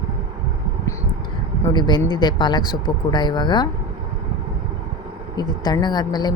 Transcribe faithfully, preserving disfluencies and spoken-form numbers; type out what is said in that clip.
ನೋಡಿ, ಬೆಂದಿದೆ ಪಾಲಕ್ ಸೊಪ್ಪು ಕೂಡ. ಇವಾಗ ಇದು ತಣ್ಣಗಾದ್ಮೇಲೆ.